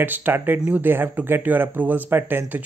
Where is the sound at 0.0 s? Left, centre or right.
Right.